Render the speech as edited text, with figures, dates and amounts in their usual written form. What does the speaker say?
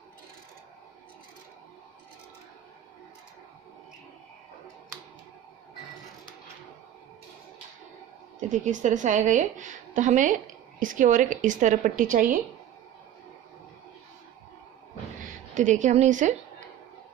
तो देखिए इस तरह से आएगा ये। तो हमें इसकी और एक इस तरह पट्टी चाहिए। तो देखिए हमने इसे।